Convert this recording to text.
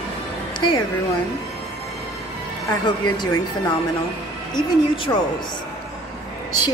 Hey everyone. I hope you're doing phenomenal. Even you trolls.